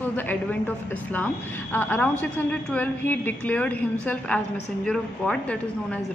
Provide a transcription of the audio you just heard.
Was the advent of Islam. Around 612, he declared himself as messenger of God, that is known as